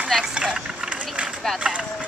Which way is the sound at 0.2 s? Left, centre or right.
Centre.